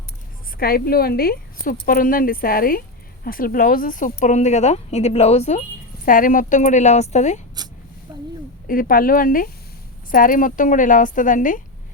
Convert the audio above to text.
Sky blue అండి, super ఉందండి శారీ. అసలు బ్లౌజ్ సూపర్ ఉంది కదా. ఇది బ్లౌజ్, శారీ మొత్తం కూడా ఇలా వస్తుంది. ఇది పళ్ళు అండి. శారీ మొత్తం కూడా ఇలా వస్తుందండి.